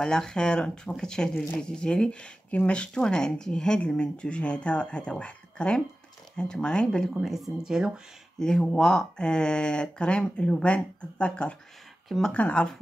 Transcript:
على خير وأنتم كتشاهدوا الفيديو ديالي. كما شفتوا أنا عندي هذا المنتوج هذا واحد الكريم، هانتوما غيبان لكم الاسم ديالو اللي هو كريم لبان الذكر. كما كنعرفوا.